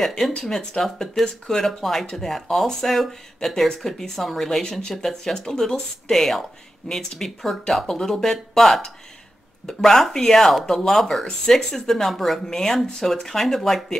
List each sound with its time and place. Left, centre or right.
0.0 s speech: centre
12.4 s speech: centre